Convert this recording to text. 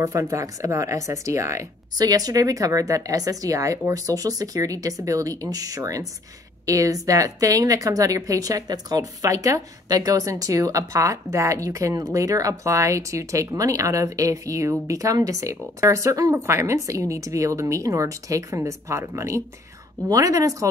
More fun facts about SSDI. So yesterday we covered that SSDI, or Social Security Disability Insurance, is that thing that comes out of your paycheck that's called FICA that goes into a pot that you can later apply to take money out of if you become disabled. There are certain requirements that you need to be able to meet in order to take from this pot of money. One of them is called